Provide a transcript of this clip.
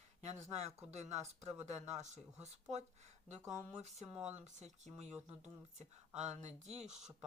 Я не знаю, куди нас приведе наш Господь, до якого ми всі молимося, які мої однодумці, але надію, що